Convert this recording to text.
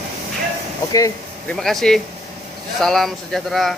Oke, terima kasih. Salam sejahtera.